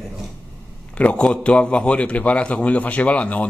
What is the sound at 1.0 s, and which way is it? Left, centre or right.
A man's voice, centre.